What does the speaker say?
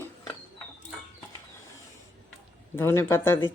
ধনে পাতা দিচ্ছি।